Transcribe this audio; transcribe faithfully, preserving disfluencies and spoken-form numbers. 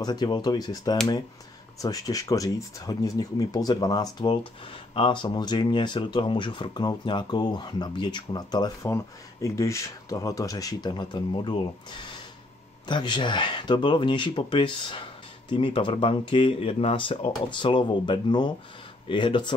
dvacetivoltový systémy, což těžko říct, hodně z nich umí pouze dvanáct voltů a samozřejmě si do toho můžu frknout nějakou nabíječku na telefon, i když tohleto řeší tenhle ten modul. Takže to byl vnější popis té mý powerbanky, jedná se o ocelovou bednu, je docela